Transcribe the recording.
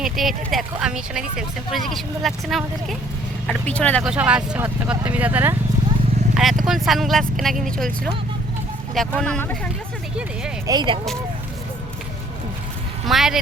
হেঁটে হেঁটে দেখো আমি সোনাদি সেম সেম করেছি, কি সুন্দর লাগছে না আমাদেরকে। আর পিছনে দেখো সব আসছে হত্যা কর্তা বিধাতারা। আর এতক্ষণ সানগ্লাস কেনা কিনি চলছিল, এখন এই দেখো মায়ের।